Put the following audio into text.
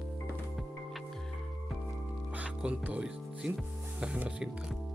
Con todo y cinta. No, cinta.